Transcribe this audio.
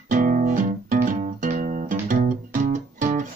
(no speech)